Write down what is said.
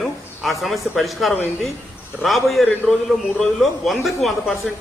ఆ సమస్య పరిష్కారం అయింది. రాబోయే 2 రోజుల్లో 3 రోజుల్లో 100కు 100%